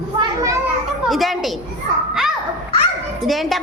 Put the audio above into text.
ఇదేంటి? ఇదేంటి?